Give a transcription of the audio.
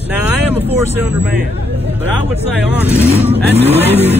Now, I am a four-cylinder man, but I would say, honestly, that's at least